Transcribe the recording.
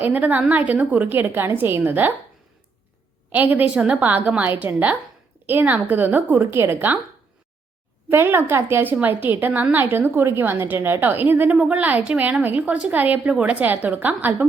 എന്നിട്ട് നന്നായിട്ടൊന്ന് കുറുക്കിയെടുക്കുകയാണ് ചെയ്യുന്നത്. ഏകദേശം ഒന്ന് പാകമായിട്ടുണ്ട്. ഇനി നമുക്കിതൊന്ന് കുറുക്കിയെടുക്കാം. വെള്ളമൊക്കെ അത്യാവശ്യം വറ്റിയിട്ട് നന്നായിട്ടൊന്ന് കുറുകി വന്നിട്ടുണ്ട് കേട്ടോ. ഇനി ഇതിന്റെ മുകളിലായിട്ട് വേണമെങ്കിൽ കുറച്ച് കറിവേപ്പില കൂടെ ചേർത്ത് കൊടുക്കാം. അല്പം.